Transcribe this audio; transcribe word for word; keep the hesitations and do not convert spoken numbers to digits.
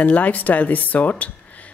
And lifestyle they sought.